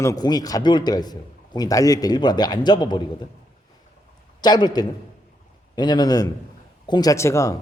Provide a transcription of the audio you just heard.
공이 가벼울 때가 있어요. 공이 날릴 때 일부러 내가 안 잡아버리거든. 짧을 때는. 왜냐면은 공 자체가.